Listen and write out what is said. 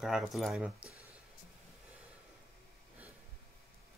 Elkaar te lijmen.